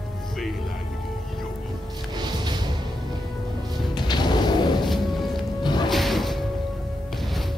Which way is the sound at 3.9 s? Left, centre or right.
Centre.